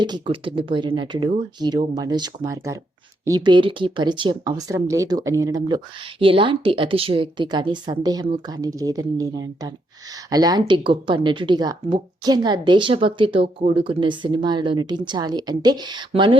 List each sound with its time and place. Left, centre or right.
0.0 s speech: right